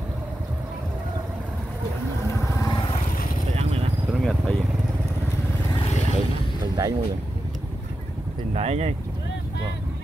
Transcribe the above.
ទៅអាំងណា ទៅមានថៃថៃដៃមួយ ទីណៃហី។